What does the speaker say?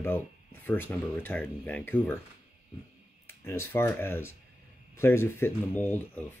About the first number retired in Vancouver. And as far as players who fit in the mold of